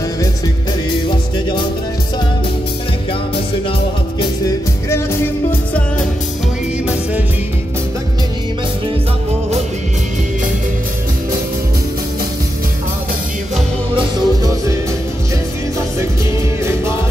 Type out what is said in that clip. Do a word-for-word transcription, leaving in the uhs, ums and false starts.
Věci, které vlastně dělat nechcem, necháme si nalhat keci, kde jakým blbcem, bojíme se žít, tak měníme sny za pohodlí. A zatím chlapů rostou kozy, ženský zase kníry.